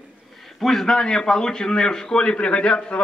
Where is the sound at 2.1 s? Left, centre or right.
Left.